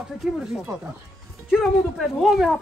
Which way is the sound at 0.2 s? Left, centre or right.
Centre.